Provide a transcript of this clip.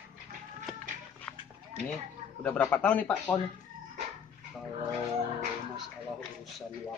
Ini udah berapa tahun nih, Pak, pohonnya? Kalau masalah urusan.